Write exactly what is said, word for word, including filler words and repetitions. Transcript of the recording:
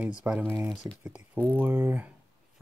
Spider-Man six fifty-four.